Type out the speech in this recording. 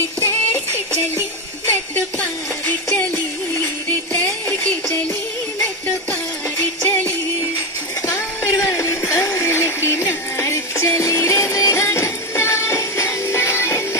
तैर के चली मैं तो पार चली रे, तैर के चली मैं तो पार चली, पार वाले पर किनार चली रे मेरा।